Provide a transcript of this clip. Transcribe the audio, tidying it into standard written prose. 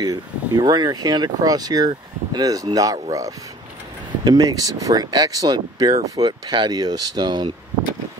You run your hand across here and it is not rough. It makes for an excellent barefoot patio stone.